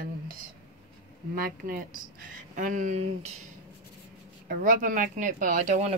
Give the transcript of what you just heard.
And magnets and a rubber magnet, but I don't want to